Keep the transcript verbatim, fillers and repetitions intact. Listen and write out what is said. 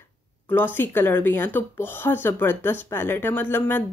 Glossy colour भी हैं, तो बहुत ज़बरदस्त पैलेट है। मतलब मैं।